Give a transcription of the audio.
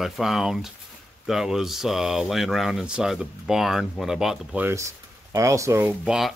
I found that was laying around inside the barn when I bought the place. I also bought